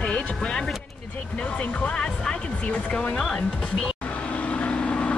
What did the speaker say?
Page. When I'm pretending to take notes in class, I can see what's going on.